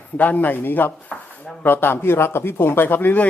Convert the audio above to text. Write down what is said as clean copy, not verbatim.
ด้านในนี้ครับ เราตามพี่รักกับพี่พงษ์ไปครับเรื่อยๆ